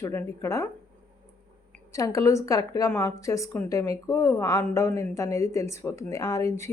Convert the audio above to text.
చూడండి, ఇక్కడ చంకలూజ్ కరెక్ట్గా మార్క్ చేసుకుంటే మీకు ఆర్మ్ డౌన్ ఎంత అనేది తెలిసిపోతుంది. 6 ఇంచి.